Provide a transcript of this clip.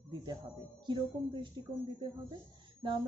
দিতে হবে। কীরকম দৃষ্টিকোণ দিতে হবে না, আমরা